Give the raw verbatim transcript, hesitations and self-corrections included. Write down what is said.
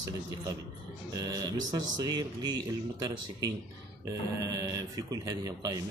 الانتخابي. Message صغير للمترشحين في كل هذه القائمة.